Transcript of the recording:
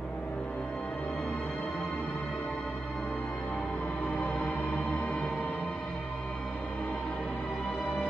(no speech)